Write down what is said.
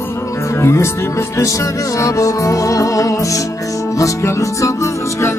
Έσ' τιμές μ' είσαι γαμπρός. Δασκαλίτσα, δασκαλίτσα.